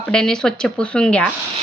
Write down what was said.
कपड्याने स्वच्छ पुसून घ्या.